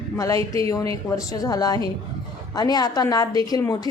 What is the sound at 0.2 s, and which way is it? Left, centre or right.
A man's voice, centre.